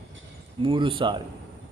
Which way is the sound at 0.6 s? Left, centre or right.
Right.